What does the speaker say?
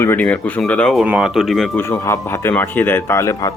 বলবে ডিমের কুসুমটা দাও, ওর মা তো ডিমের কুসুম হাফ ভাতে মাখিয়ে দেয়, তাহলে ভাত।